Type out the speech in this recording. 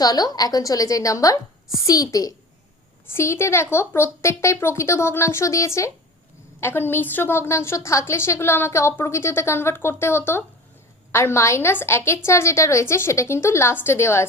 চলো এখন চলে যাই নাম্বার সিতে। সিতে দেখো প্রত্যেকটাই প্রকৃত ভগ্নাংশ দিয়েছে। এখন মিশ্র ভগ্নাংশ থাকলে সেগুলো আমাকে অপ্রকৃততে কনভার্ট করতে হতো, আর -1/4 যেটা রয়েছে সেটা কিন্তু লাস্টে দেওয়া আছে।